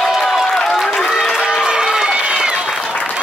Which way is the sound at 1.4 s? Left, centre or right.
Centre.